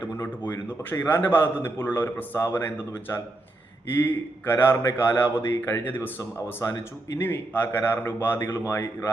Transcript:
മുന്നോട്ട് പോയിരുന്നു. പക്ഷേ ഇറാന്റെ ഭാഗത്ത് നിന്ന് ഇപ്പോഴുള്ള ഒരു പ്രസ്താവന എന്തെന്ന് വെച്ചാൽ, ഈ കരാറിന്റെ കാലാവധി കഴിഞ്ഞ ദിവസം അവസാനിച്ചു. ഇനി ആ കരാറിന്റെ ഉപാധികളുമായി